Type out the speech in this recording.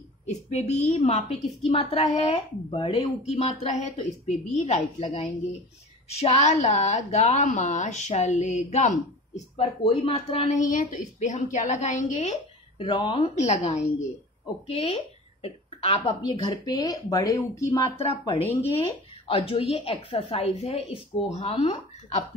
इस पे भी माँ पे किसकी मात्रा है? बड़े ऊ की मात्रा है, तो इस पे भी राइट लगाएंगे। शाला गामा शलगम, इस पर कोई मात्रा नहीं है तो इस पे हम क्या लगाएंगे? रॉन्ग लगाएंगे। ओके, आप अपने घर पे बड़े ऊ की मात्रा पढ़ेंगे और जो ये एक्सरसाइज है इसको हम अपने।